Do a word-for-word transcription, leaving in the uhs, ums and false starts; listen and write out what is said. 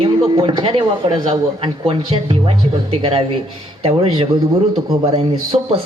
नेमकं कोणत्या देवाकडे जावं आणि कोणत्या देवाची भक्ती करावी? त्यामुळे जगद्गुरु तुकोबारायांनी सोपं.